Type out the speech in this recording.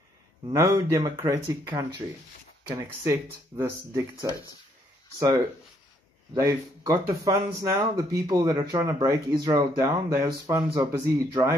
No democratic country can accept this dictate. So they've got the funds now. The people that are trying to break Israel down, those funds are busy.